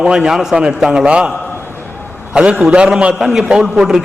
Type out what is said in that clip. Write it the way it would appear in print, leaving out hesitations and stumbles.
அவங்களாம் ஞானஸ்நானம் எடுத்தாங்களா? அதற்கு உதாரணமாக தான் இங்கே பவுல் போட்டிருக்கு.